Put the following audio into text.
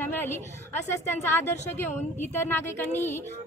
मिळाली. असंच त्यांचा आदर्श घेऊन इतर नागरिकांनीही.